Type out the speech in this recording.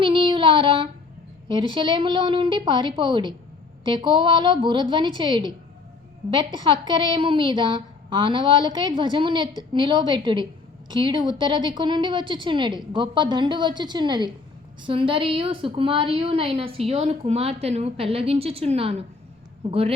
బెన్యామీనీయులారా, యెరూషలేములో నుండి పారిపోవుడి. తెకోవలో బూరధ్వని చేయుడి. బెత్ హక్కెరెము మీద ఆనవాలుకై ధ్వజము నిలువబెట్టుడి. కీడు ఉత్తర దిక్కు నుండి వచ్చుచున్నది, గొప్ప దండు వచ్చుచున్నది. సుందరియు సుకుమారియునైన సీయోను కుమార్తెను పెళ్లగించుచున్నాను. గొర్రె.